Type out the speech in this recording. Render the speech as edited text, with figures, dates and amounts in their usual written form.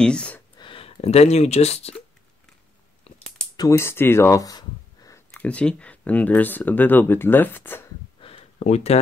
And then you just twist these off. You can see, and there's a little bit left. And with that,